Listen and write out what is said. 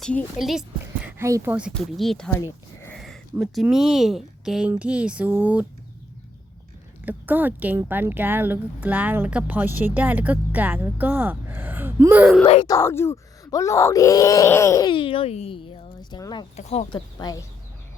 Tier list ให้พวก Skibidi Toilet มันจะมีเก่งที่สุด แล้วก็เก่งปานกลาง แล้วก็กลาง แล้วก็พอใช้ได้ แล้วก็กาก แล้วก็ มึงไม่ต้องอยู่บนโลกนี้โอ้ยเสียงดังตะคอกเกินไป